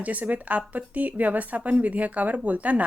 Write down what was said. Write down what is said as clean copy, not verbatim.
राज्यसभेत आपत्ती व्यवस्थापन विधेयकावर बोलताना.